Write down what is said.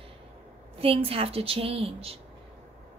Things have to change.